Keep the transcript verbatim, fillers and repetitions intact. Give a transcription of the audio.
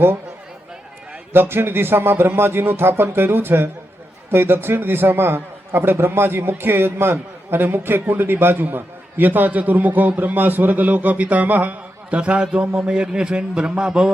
દક્ષિણ દિશામાં બ્રહ્માજીનું સ્થાપન કર્યું છે, તો એ દક્ષિણ દિશામાં આપણે બ્રહ્માજી મુખ્ય યજમાન અને મુખ્ય કુંડની બાજુમાં યથા ચતુર્મુખો બ્રહ્મા સ્વર્ગલોક પિતામહ. તથા ત્વમ મમ યજ્ઞેસ્મિન બ્રહ્મા ભવ.